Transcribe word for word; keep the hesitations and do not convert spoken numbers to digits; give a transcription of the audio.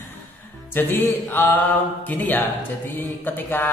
Jadi uh, gini ya, jadi ketika